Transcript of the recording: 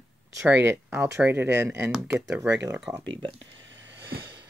Trade it. I'll trade it in and get the regular copy, but.